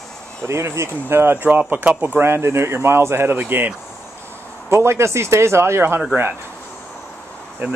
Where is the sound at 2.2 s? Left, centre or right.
Right.